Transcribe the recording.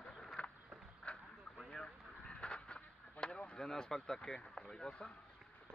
Compañero. Ya nada más falta ¿qué? ¿Raigosa?